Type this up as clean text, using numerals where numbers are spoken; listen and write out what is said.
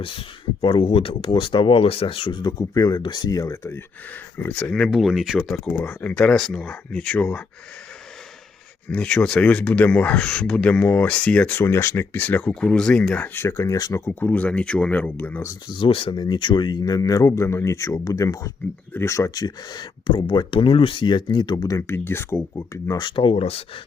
Ось пару год пооставалося, щось докупили, досіяли. Та й це. Не було нічого такого інтересного, нічого. Нічого, це. І ось будемо сіяти соняшник після кукурузиння. Ще, звісно, кукуруза нічого не роблено. З осени нічого їй не роблено, нічого. Будемо рішати, чи пробувати по нулю сіяти, ні, то будемо під дисковку, під наш Таурас.